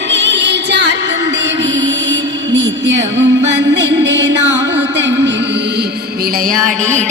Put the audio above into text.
ചാർത്തും ദേവി, നിത്യവും വന്നെന്റെ നാവു തന്നിൽ വിളയാടി.